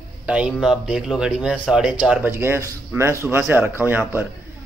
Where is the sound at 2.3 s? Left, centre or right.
Right.